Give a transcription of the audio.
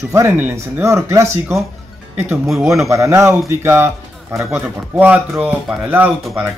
Enchufar en el encendedor clásico. Esto es muy bueno para náutica, para 4x4, para el auto, para